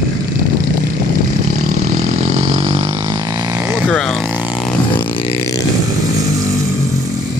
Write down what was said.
Look around.